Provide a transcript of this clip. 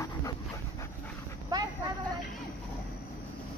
Bye, bye, bye.